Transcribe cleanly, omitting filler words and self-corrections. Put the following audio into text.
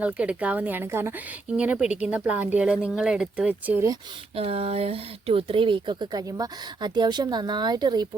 നിങ്ങൾക്ക് എടുക്കാവുന്നതാണ്. കാരണം ഇങ്ങനെ പിടിക്കുന്ന പ്ലാന്റുകൾ നിങ്ങളെടുത്ത് വെച്ച് ഒരു 2-3 വീക്കൊക്കെ കഴിയുമ്പോൾ അത്യാവശ്യം നന്നായിട്ട്.